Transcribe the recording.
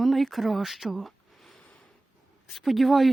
Найкращого. Сподіваюся,